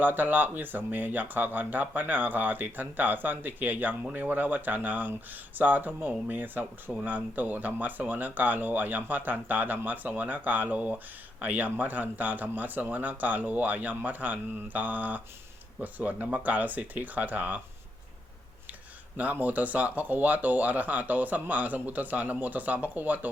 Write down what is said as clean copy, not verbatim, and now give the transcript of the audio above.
jalathalavisame yakkhagandhabbanāgā, tiṭṭhantā santike yaṃ munivaravacanaṃ sādhavo me suṇantu. Dhammassavanakālo ayambhadantā. Dhammassavanakālo ayambhadantā. Dhammassavanakālo ayambhadantā. บทสวดนมการสิทธิคาถา Namo tassa bhagavato arahato sammāsambuddhassa. Namo tassa bhagavato